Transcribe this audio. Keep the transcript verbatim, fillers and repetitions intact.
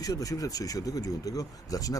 tysiąc osiemset sześćdziesiątego dziewiątego zaczyna.